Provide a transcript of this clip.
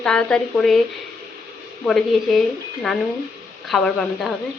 তাড়াতাড়ি করে বলে দিয়েছে নানু খাবার বানাতে হবে।